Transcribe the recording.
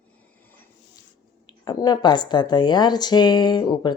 આપણા પાસ્તા તૈયાર છે. ઉપર.